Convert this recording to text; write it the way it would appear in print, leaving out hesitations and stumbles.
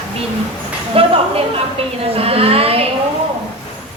บิน โดยบอกเรียนตามปีนะคะ ใช่